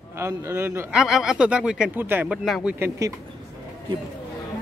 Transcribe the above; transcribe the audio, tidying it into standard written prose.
After that we can put there, but now we can keep.